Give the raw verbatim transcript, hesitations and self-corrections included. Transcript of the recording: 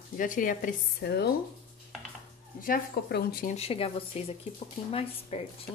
Já tirei a pressão. Já ficou prontinho. Deixa eu chegar vocês aqui um pouquinho mais pertinho.